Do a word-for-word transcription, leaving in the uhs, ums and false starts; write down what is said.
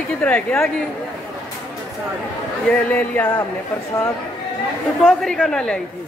किधर है क्या की ये ले लिया हमने प्रसाद। तो टोकरी का ना ले आई थी।